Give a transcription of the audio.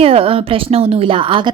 പ്രശ്നമൊന്നുമില്ല.